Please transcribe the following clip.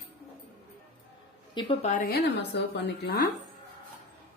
இப்போ பாருங்க, நம்ம சர்வ் பண்ணிக்கலாம்.